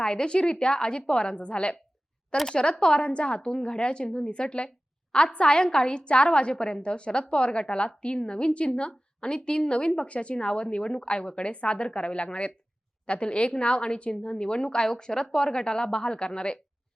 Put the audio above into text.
कायदेशीररित्या अजित पवारांचं झालंय, तर शरद पवारांच्या हातून घड्याळ चिन्ह निसटलंय. आज सायंकाळी 4 वाजेपर्यंत शरद पवार गटाला 3 नवीन चिन्ह आणि 3 नवीन पक्षाची नावं निवडणूक आयोगाकडे सादर करावी लागणार आहेत. त्यातील एक नाव आणि चिन्ह निवडणूक आयोग शरद पवार गटाला बहाल करणार आहे.